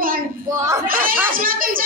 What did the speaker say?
आहे. अरे लक्ष्मा, तुमच्या.